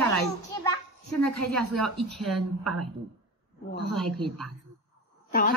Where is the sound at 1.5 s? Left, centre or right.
Centre.